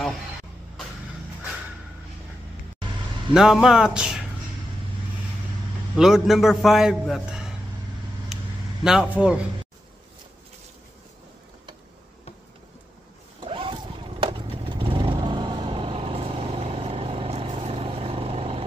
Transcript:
Not much. Load number 5, but not full.